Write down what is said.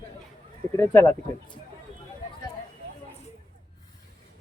तिकडे चला तिकडे.